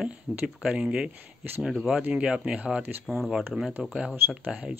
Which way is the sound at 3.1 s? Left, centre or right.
Centre.